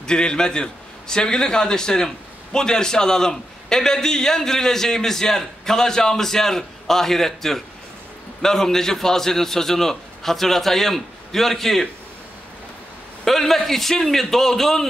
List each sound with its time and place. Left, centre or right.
0.0 s a man's voice: centre
13.2 s a man's voice: centre